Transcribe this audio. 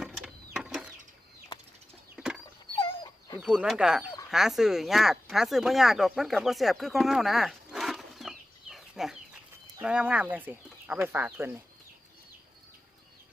ญี่ปุ่นมันก็หาซื้อยาก หาซื้อบ่ยากดอกมันก็บ่แซ่บคือของเฮานะ เนี่ย น้อยงามๆจังสิเอาไปฝากเพิ่นนี่